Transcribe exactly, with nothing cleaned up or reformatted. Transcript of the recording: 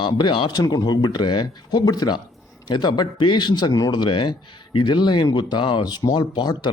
ಬರೀ ಆರ್ಚ್ ಅನ್ಕೊಂಡು ಹೋಗ್ಬಿಟ್ರೆ ಹೋಗ್ಬಿಡ್ತೀರಾ, ಆಯಿತಾ? ಬಟ್ ಪೇಷನ್ಸ್ ಆಗಿ ನೋಡಿದ್ರೆ ಇದೆಲ್ಲ ಏನು ಗೊತ್ತಾ? ಸ್ಮಾಲ್ ಪಾಟ್ ಥರ.